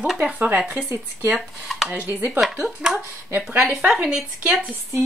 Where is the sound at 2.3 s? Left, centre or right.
Centre.